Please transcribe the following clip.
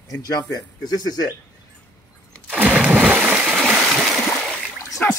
And jump in, because this is it. It's not